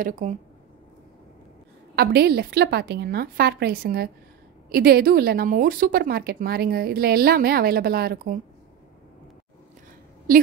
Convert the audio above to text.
இருக்கும். அப்படியே லெஃப்டில் பார்த்தீங்கன்னா ஃபேர் ப்ரைஸுங்க. இது எதுவும் இல்லை, நம்ம ஊர் சூப்பர் மார்க்கெட் மாதிரிங்க. இதில் எல்லாமே அவைலபிளாக இருக்கும்.